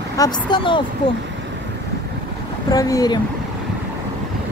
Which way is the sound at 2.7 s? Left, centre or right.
Centre.